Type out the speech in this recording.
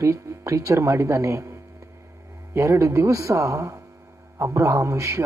Preacher ಮಾಡಿದ್ದಾನೆ. 2 ದಿವಸ Abraham ವಿಷಯ.